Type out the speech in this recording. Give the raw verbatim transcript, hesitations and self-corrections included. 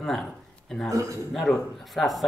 Naro, e naro, naro, fra.